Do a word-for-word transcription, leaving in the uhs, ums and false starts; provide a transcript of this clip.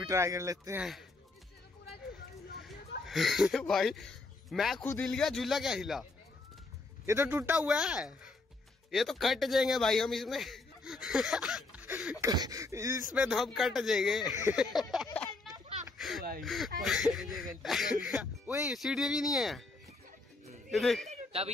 Try कर लेते हैं। भाई मैं खुद हिल गया, झूला क्या हिला, ये तो टूटा हुआ है, ये तो कट जाएंगे भाई हम इसमें। इसमें तो हम कट जाएंगे। वही सीढ़ी भी नहीं है, ये देख।